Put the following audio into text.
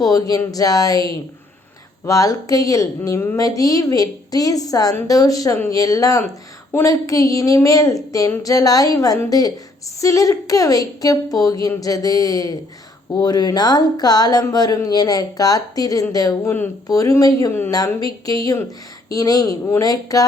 போகின்றாய். வாழ்க்கையில் நிம்மதி, வெற்றி, சந்தோஷம் எல்லாம் உனக்கு இனிமேல் தென்றலாய் வந்து சிலிர்க்க வைக்கப் போகின்றது. ஒரு நாள் காலம் வரும் என காத்திருந்த உன் பொறுமையும் நம்பிக்கையும் இனி உனக்காக.